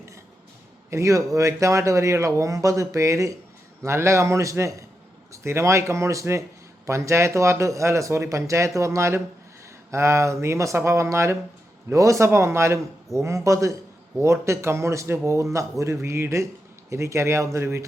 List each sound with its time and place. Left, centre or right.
0.9 s speech: right